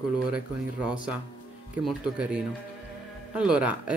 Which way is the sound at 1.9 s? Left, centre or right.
Centre.